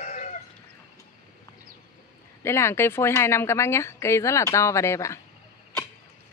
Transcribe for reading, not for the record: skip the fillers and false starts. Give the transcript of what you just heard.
Đây là hàng cây phôi 2 năm các bác nhé. Cây rất là to và đẹp ạ.